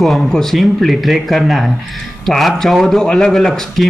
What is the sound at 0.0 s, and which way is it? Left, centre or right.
A man's voice, centre.